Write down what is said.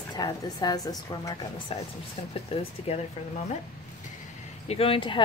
Tab. This has a score mark on the side, so I'm just going to put those together for the moment. You're going to have